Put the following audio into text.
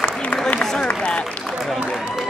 He really deserved that. Yeah, he did.